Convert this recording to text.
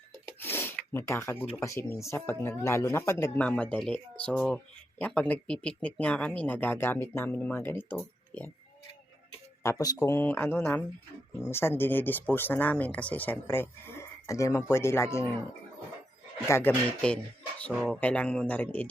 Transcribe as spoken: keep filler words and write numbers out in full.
Nagkakagulo kasi minsan pag naglalo na pag nagmamadali. So, yan, pag nagpipiknik nga kami, nagagamit namin yung mga ganito. Yan. Tapos kung ano na, minsan dinidispose na namin kasi syempre, hindi naman pwede laging gagamitin. So, kailangan mo na rin.